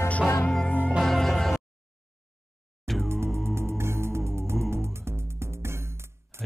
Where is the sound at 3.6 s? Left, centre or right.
Right.